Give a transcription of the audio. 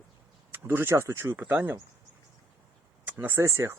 Дуже часто чую питання на сесіях.